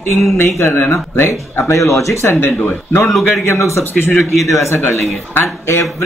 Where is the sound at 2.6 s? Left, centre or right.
Left.